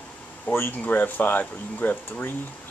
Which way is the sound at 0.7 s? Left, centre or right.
Left.